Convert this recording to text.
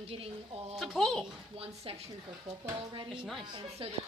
Getting all It's a pool. One section for football ready. It's nice. And so the